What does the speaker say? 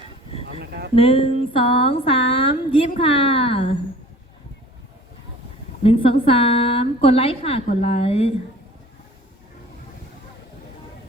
พร้อมนะครับ หนึ่งสองสามยิ้มค่ะ หนึ่งสองสามกดไลค์ค่ะ กดไลค์